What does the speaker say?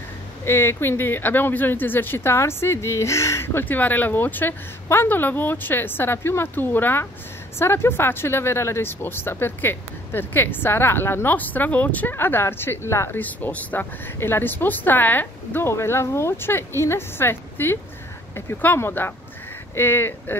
E quindi abbiamo bisogno di esercitarsi, di coltivare la voce. Quando la voce sarà più matura, sarà più facile avere la risposta. Perché? Perché sarà la nostra voce a darci la risposta. E la risposta è dove la voce in effetti è più comoda. E